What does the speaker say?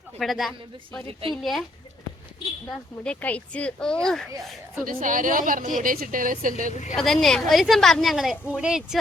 ഇവിടെ ഒരുത്തില്ലേ, ഇതാ മുടി കഴിച്ച്. ഓ, അതന്നെ ഒരു ദിവസം പറഞ്ഞു ഞങ്ങള് മുടി കഴിച്ച്.